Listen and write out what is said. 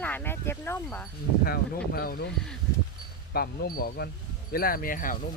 หลายแม่เจ็บนมบ่ ห้าวนมห้าวนม ปั๊มนมออกก่อน เวลาแม่ห้าวนม